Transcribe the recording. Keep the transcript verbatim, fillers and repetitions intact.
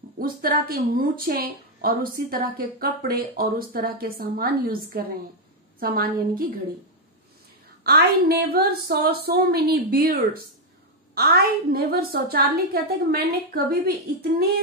उस तरह के मूछें और उसी तरह के कपड़े और उस तरह के सामान यूज कर रहे हैं, सामान यानी कि घड़ी। I never saw so many beards. I never saw, Charlie कहते हैं कि मैंने कभी भी इतने।